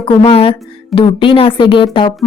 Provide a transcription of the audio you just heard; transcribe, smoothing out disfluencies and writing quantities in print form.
ಕುಮಾರ್ ದುಡ್ಡಿನ ಆಸೆಗೆ ತಪ್ಪು.